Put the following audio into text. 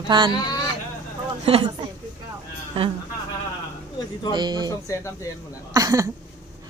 พัน เพื่อสิทอนมา200,000 300,000หมดแล้ว.